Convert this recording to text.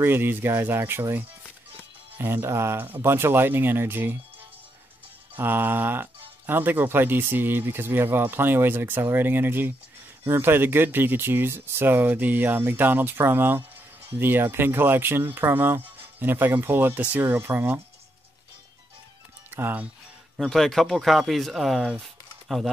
Three of these guys, actually. And a bunch of lightning energy. I don't think we'll play DCE because we have plenty of ways of accelerating energy. We're going to play the good Pikachus, so the McDonald's promo, the Pin Collection promo, and if I can pull up the cereal promo. We're going to play a couple copies of... Oh,